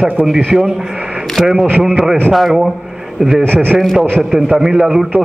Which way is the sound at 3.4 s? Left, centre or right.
Right.